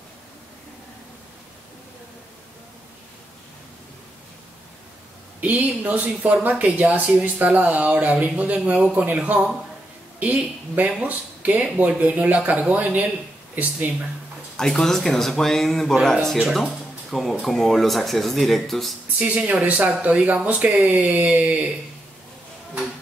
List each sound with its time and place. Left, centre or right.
5.4 s a woman's voice: right
14.6 s speech: centre
19.1 s speech: centre